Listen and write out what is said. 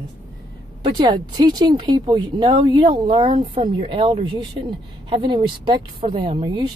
But yeah, teaching people, no, you don't learn from your elders. You shouldn't have any respect for them, or you